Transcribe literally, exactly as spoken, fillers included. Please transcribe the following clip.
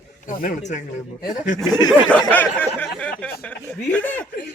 എന്നെ വിളിച്ചെങ്കിലും. ഏത്? വീട്.